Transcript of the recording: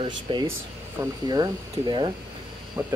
Space from here to there, but the